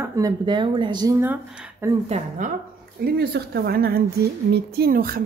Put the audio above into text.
نبداو العجينة نتاعنا. Les mesures تاعنا عندي 250.